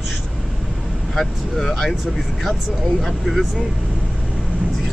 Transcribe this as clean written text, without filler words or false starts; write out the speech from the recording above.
Hat eins von diesen Katzenaugen abgerissen, sich